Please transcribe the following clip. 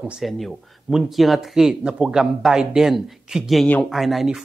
Konsène w. Moun ki rantre nan pwogram Biden ki genyen yon I-94.